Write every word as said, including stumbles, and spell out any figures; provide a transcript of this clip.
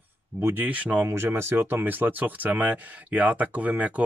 Budiž, no, můžeme si o tom myslet, co chceme. Já takovým jako